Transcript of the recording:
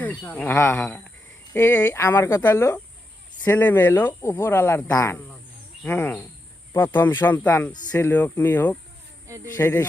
হ্যাঁ হ্যাঁ, এই আমার কথা হলো ছেলে মেয়ে হলো উপরওয়ালার দান। হ্যাঁ, প্রথম সন্তান ছেলে হোক মেয়ে হোক সেইটাই।